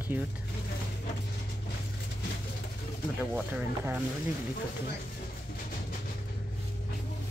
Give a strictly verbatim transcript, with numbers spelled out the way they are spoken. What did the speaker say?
Cute. With the watering can, really, really pretty.